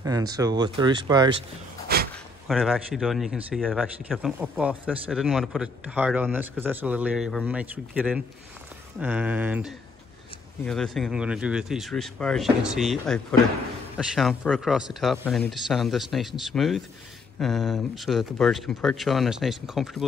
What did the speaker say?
And so with the roost bars, what I've actually done, you can see I've actually kept them up off this. I didn't want to put it hard on this because that's a little area where mites would get in. And the other thing I'm going to do with these roost bars, you can see I put a chamfer across the top, and I need to sand this nice and smooth so that the birds can perch on. It's nice and comfortable.